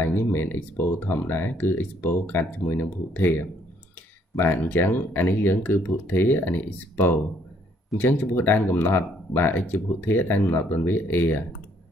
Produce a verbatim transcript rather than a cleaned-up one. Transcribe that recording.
នេះមិនមែន expo ធម្មតាគឺ expo កាត់ជាមួយនឹងពហុធាបាទអញ្ចឹងអានេះយើងគឺពហុធាអានេះ expo អញ្ចឹងចំពោះដែនកំណត់បាទ x ជាពហុធាដែនកំណត់របស់វា A។